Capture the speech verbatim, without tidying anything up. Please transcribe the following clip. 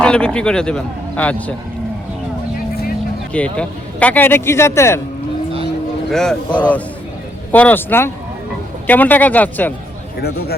হলে বিক্রি করে দেবেন। আচ্ছা, কি এটা কাকা, এটা কি জাতের? করস। করস না? কেমন টাকা যাচ্ছেন? এটা তো।